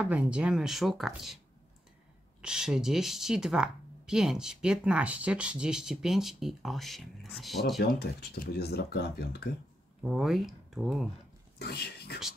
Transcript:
Będziemy szukać 32, 5, 15, 35 i 18. Sporo piątek. Czy to będzie zdrapka na piątkę? Oj, tu. Ojejku.